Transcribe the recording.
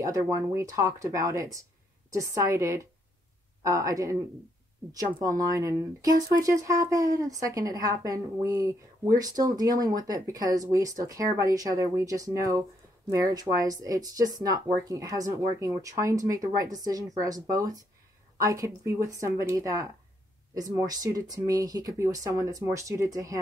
Other one, we talked about it, decided. I didn't jump online and guess what just happened. The second it happened, we're still dealing with it because we still care about each other. We just know marriage-wise, it's just not working. It hasn't working. We're trying to make the right decision for us both. I could be with somebody that is more suited to me. He could be with someone that's more suited to him.